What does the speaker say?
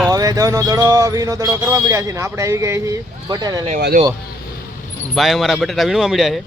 હવે 10નો દડો 20નો દડો કરવા મળ્યા છે ને આપણે આવી ગયા છીએ બટાટા લેવા. જો ભાઈ અમારા બટાટા વીણવા મળ્યા છે.